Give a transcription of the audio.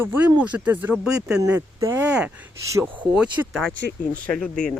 Ви можете зробити не те, що хоче та чи інша людина.